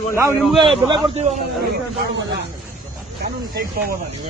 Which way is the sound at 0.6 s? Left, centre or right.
Centre.